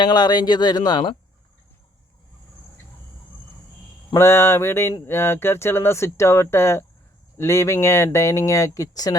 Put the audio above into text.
ഞങ്ങൾ അറേഞ്ച് ചെയ്ത് തരുന്നതാണ്. നമ്മുടെ വീട് കയറി ചെല്ലുന്ന sit out, living, dining, kitchen.